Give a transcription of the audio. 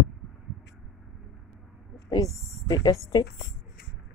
Is the estate.